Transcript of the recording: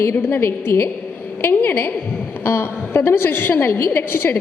നേരിടുന്ന വ്യക്തിയെ എങ്ങനെ പ്രഥമ ശുശ്രൂഷ നൽകി രക്ഷിച്ചെടുക്കാം?